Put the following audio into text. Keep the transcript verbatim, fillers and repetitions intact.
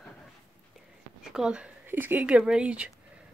He's gone. He's getting a rage.